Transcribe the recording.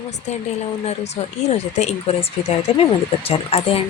నమస్తే అండి, ఎలా ఉన్నారు? సో ఈ రోజైతే ఇంకో రెసిపీతో అయితే మేము ముందుకు వచ్చాను. అదే.